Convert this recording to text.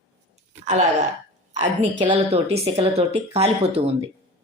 అలాగా అగ్ని కిలలతోటి శిఖలతోటి కాలిపోతూ ఉంది.